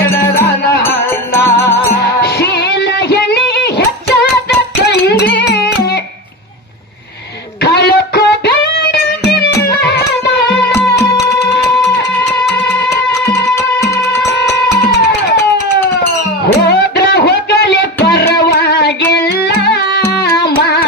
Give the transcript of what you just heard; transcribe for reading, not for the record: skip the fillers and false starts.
ಶೀಲ ಹೆಣ್ಣಿಗೆ ಹೆಚ್ಚಾದ ತಂಗಿ ಕಳಕೋಬೇಡ ನಿನ್ನ. ಹೋದ್ರ ಹೋಗಲಿ ಪರವಾಗಿಲ್ಲ.